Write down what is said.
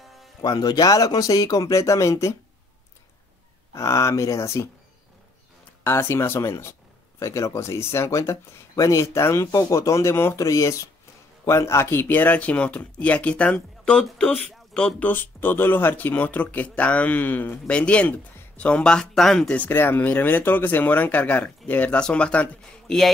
Cuando ya lo conseguí completamente, ah, miren así. Así más o menos. Fue que lo conseguí, si se dan cuenta. Bueno, y está un pocotón de monstruos y eso. Aquí, piedra archimonstruo. Y aquí están todos, todos, todos los archimonstruos que están vendiendo. Son bastantes, créanme. Miren, miren todo lo que se demora en cargar. De verdad son bastantes. Y ahí